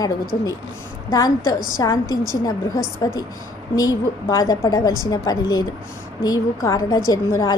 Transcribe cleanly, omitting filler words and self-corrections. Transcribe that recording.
అడుగుతుంది. దాంతో శాంతించిన బృహస్పతి, నీవు బాధపడవలసిన పని లేదు, నీవు కారణ జన్మురాలి.